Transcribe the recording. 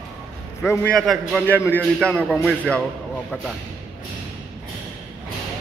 Frame hii hata akikwambia milioni 5 kwa mwezi haukataa.